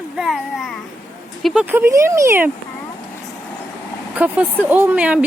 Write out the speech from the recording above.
Bir bakabilir miyim? Kafası olmayan bir